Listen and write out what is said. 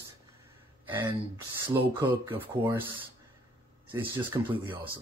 And slow cook, of course. It's just completely awesome.